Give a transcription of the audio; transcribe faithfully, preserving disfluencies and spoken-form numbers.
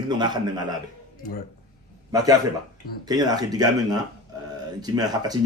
No nga xanne nga labe. Ouais. Ma ke afe ba kenya na axi digame nga ncime hakati.